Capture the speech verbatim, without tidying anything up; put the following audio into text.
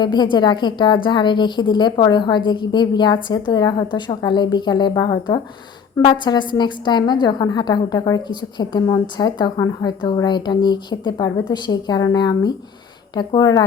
ভেজে রাখি একটা জারে রেখে দিলে পরে হয় যে কি বেবিরা আছে, তো এরা হয়তো সকালে বিকালে বা হয়তো বাচ্চারা স্ন্যাক্স টাইমে যখন হাঁটাহুটা করে কিছু খেতে মন চায় তখন হয়তো ওরা এটা নিয়ে খেতে পারবে। তো সেই কারণে আমি এটা করে।